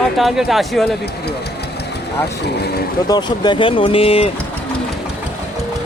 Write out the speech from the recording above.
Target 80 হলে বিক্রি হবে। 80। তো দর্শক দেখেন উনি।